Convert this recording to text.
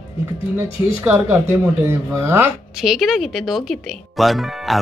एक तीन छह शिकार करते मोटे ने, वाह। 6 कितना किते, 2 किते। 1 hour.